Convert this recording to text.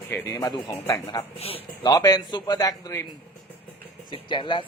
เคทีนี้มาดูของแต่งนะครับล้อเป็น Super Drag Rim 17 และ